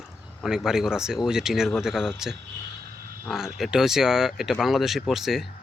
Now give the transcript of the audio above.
অনেক বাড়িঘর আছে, ওই যে টিনের ঘর দেখা যাচ্ছে। আর এটা হচ্ছে, এটা বাংলাদেশে পড়ছে।